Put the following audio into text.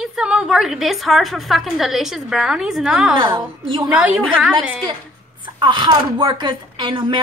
Someone work this hard for fucking delicious brownies? No. No, you haven't. No, you haven't. Mexicans are hard workers and Americans.